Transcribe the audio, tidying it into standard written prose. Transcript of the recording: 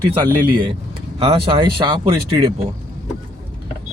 चाललेली आहे. हा आहे शहापूर ST depot.